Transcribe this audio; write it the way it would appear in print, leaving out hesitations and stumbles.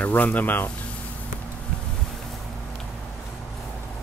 I run them out.